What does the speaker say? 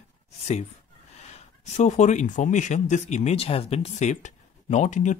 Save. So for your information, this image has been saved not in your